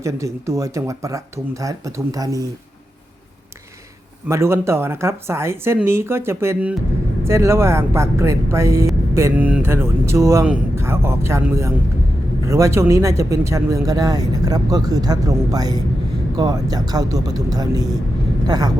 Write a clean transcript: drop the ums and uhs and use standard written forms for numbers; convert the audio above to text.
จนถึงตัวจังหวัดปทุมธานี มาดูกันต่อนะครับ สายเส้นนี้ก็จะเป็นเส้นระหว่างปากเกร็ดไปเป็นถนนช่วงขาออกชานเมือง หรือว่าช่วงนี้น่าจะเป็นชานเมืองก็ได้นะครับ ก็คือถ้าตรงไปก็จะเข้าตัวปทุมธานี ถ้าหาก